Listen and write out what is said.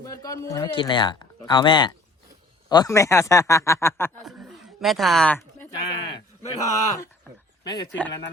ยังไม่กินเลยอ่ะ เอาแม่ โอ้แม่ แม่ทา จ้า ไม่พา แม่จะชิมแล้วนะ